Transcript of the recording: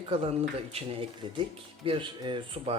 Kalanını da içine ekledik. Bir su bardağı.